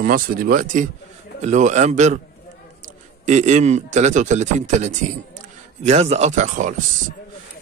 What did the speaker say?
مصر دلوقتي، اللي هو امبر AM 3330. جهاز ده قاطع خالص.